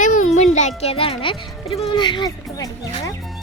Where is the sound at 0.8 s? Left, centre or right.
Left.